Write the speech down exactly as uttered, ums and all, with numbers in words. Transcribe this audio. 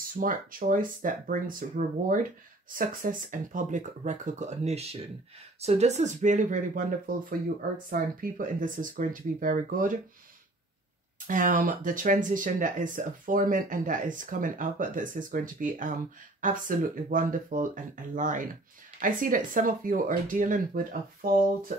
Smart choice that brings reward, success, and public recognition. So this is really, really wonderful for you earth sign people, and this is going to be very good. Um, the transition that is forming and that is coming up, this is going to be um, absolutely wonderful and aligned. I see that some of you are dealing with a fault.